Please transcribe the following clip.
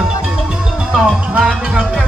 ตอบแทนนะครับ